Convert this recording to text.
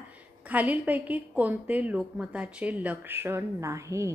खालीलपैकी कोणते लोकमताचे लक्षण नाही?